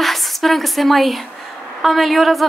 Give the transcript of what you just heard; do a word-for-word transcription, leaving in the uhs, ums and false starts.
Să sperăm că se mai ameliorează.